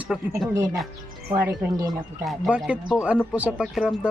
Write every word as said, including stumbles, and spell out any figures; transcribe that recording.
Hindi na. Wari ko hindi na po tatagal. Bakit po, ano po sa pakiramdam?